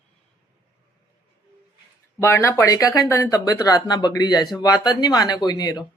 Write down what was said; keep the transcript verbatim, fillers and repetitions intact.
બહારના પડીકા ખાઈને તની તબિયત રાતના બગડી જાય છે. વાત જ નહીં માને કોઈની એરો.